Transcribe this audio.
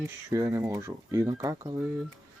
що я не можу. І накакали.